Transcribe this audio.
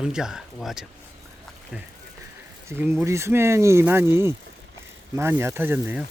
정자 와정. 네. 지금 물이 수면이 많이 많이 얕아졌네요.